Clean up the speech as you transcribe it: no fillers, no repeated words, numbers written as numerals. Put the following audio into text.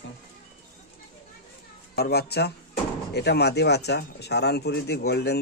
আর বাচ্চা, এটা মাদি বাচ্চা, সারানপুরি দিয়ে গোল্ডেন।